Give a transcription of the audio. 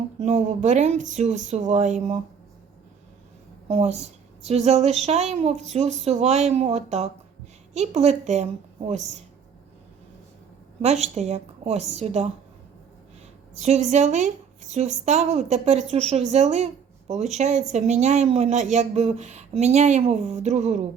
Нову беремо, в цю всуваємо. Ось. Цю залишаємо, в цю всуваємо отак. І плетемо. Ось. Бачите як? Ось сюди. Цю взяли, в цю вставили, тепер цю, що взяли, виходить, міняємо, якби, міняємо в другу руку.